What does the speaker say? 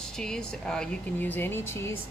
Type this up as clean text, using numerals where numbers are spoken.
Cheese, you can use any cheese.